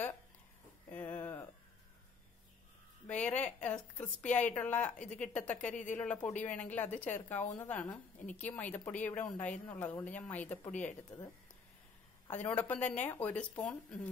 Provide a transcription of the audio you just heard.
വേറെ ക്രിസ്പി ആയിട്ടുള്ള ഇത് കിട്ടത്തക്ക രീതിയിലുള്ള പൊടി വേണമെങ്കിൽ അത് ചേർക്കാവുന്നതാണ്. എനിക്ക് മൈദപ്പൊടി ഇവിടെ ഉണ്ടായിരുന്നുള്ളൂ, അതുകൊണ്ട് ഞാൻ മൈദപ്പൊടിയാണ് എടുത്തത്. അതിനോടൊപ്പം തന്നെ ഒരു സ്പൂൺ